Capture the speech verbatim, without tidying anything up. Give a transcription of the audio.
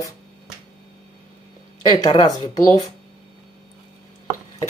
Это разве плов?